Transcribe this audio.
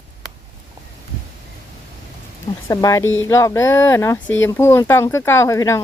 สบายดีอีกรอบเด้อเนาะสีชมพูต้องคือเก่าค่ะพี่น้อง.